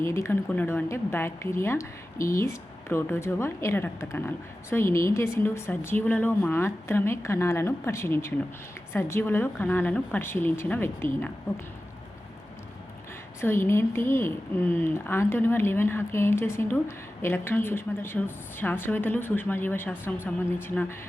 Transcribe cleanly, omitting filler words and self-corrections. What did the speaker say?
ఏది కనుక్కున్నాడు అంటే bacteria, east, protozoa, ఎర్ర రక్త కణాలు. సో ఈయన ఏం చేసిండు? సజీవులలో మాత్రమే కణాలను పరిశీలించిండు. సజీవులలో కణాలను పరిశీలించిన వ్యక్తి ఈయన. ఓకే. సో ఈయనేంటి, ఆంటోనీ వాన్ లీవెన్హాక్ ఏం చేసిండు? ఎలక్ట్రాన్ సూక్ష్మదర్శి శాస్త్రవేత్తలు సూక్ష్మజీవ శాస్త్రం సంబంధించిన.